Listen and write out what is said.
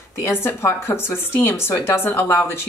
The Instant Pot cooks with steam, so it doesn't allow the cheese